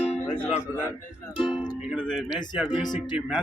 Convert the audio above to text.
Praise Lord, brother. எங்களது மேசியா music team.